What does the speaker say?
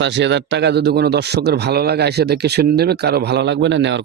৮৭,০০০ টাকা। যদি কোনো দর্শকের ভালো লাগে এসে দেখে শুনে নেবে, কারো ভালো লাগবে না নেওয়ার।